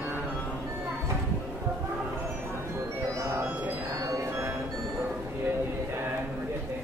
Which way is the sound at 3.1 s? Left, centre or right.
Right.